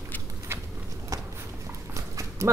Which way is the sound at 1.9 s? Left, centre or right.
Right.